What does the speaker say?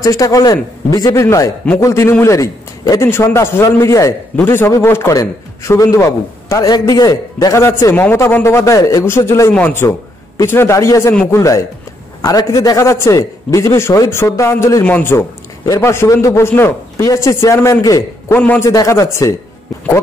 চেষ্টা করলেন বিজেপির নয়, মুকুল তৃণমূলেরই। এদিন সন্ধ্যা সোশ্যাল মিডিয়ায় দুটি ছবি পোস্ট করেন শুভেন্দুবাবু। তার একদিকে দেখা যাচ্ছে মমতা বন্দ্যোপাধ্যায়ের 21শে জুলাই মঞ্চ, পিছনে দাঁড়িয়ে আছেন মুকুল রায়। আর একটিতে দেখা যাচ্ছে বিজেপির শহীদ শ্রদ্ধাঞ্জলির মঞ্চ। এরপর শুভেন্দু প্রশ্ন, পিএসসি চেয়ারম্যানকে কোন মঞ্চে দেখা যাচ্ছে? গত